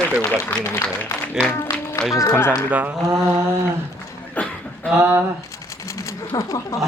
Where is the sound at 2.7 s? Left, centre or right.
Right.